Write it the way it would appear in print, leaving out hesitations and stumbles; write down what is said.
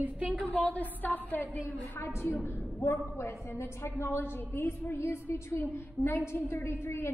You think of all the stuff that they had to work with and the technology. These were used between 1933 and